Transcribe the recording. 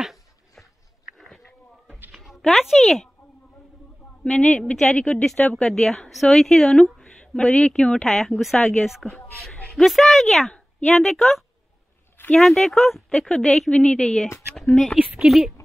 घास चाहिए? मैंने बेचारी को डिस्टर्ब कर दिया, सोई थी दोनों, बोली क्यों उठाया, गुस्सा आ गया इसको, गुस्सा आ गया। यहाँ देखो, यहाँ देखो, देखो देख भी नहीं रही है। मैं इसके लिए।